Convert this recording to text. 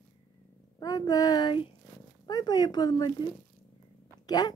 Bay bay. Bay bay yapalım hadi. Gel.